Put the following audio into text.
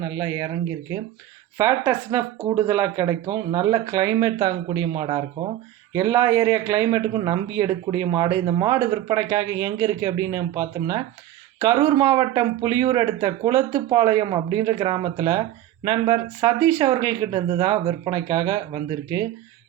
நல்லா இறங்கியிருக்கு. ஃபேட்டஸ்னஃப் கூடுதலாக கிடைக்கும். நல்ல கிளைமேட் தாங்கக்கூடிய மாடாக இருக்கும். எல்லா ஏரியா கிளைமேட்டுக்கும் நம்பி எடுக்கக்கூடிய மாடு. இந்த மாடு விற்பனைக்காக எங்கே இருக்குது அப்படின்னு பார்த்தோம்னா, கரூர் மாவட்டம் புலியூர் அடுத்த குளத்துப்பாளையம் அப்படின்ற கிராமத்தில் நண்பர் சதீஷ் அவர்கள்கிட்ட இருந்து தான் விற்பனைக்காக வந்திருக்கு.